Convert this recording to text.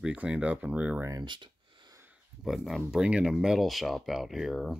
Be cleaned up and rearranged. But I'm bringing a metal shop out here.